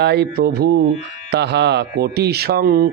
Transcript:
প্রভু তাহা কোটি।